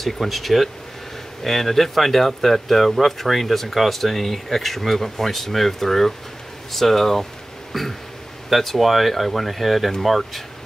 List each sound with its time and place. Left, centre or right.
0.0 s speech: centre